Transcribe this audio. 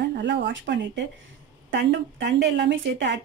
நல்லா வாஷ் பண்ணிவிட்டு தண்டு எல்லாமே சேர்த்து ஆட்.